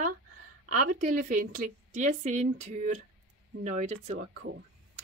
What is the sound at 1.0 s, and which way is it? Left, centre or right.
A woman's voice, right.